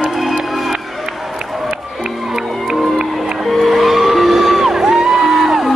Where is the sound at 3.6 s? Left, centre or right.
Centre.